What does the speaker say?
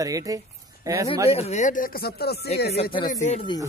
Rate ہے S مجھ دا؟ Rate 170 80 ہے، ویچنی 1.5 دی۔